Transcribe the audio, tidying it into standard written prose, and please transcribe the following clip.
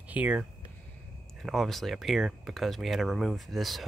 here, and obviously up here because we had to remove this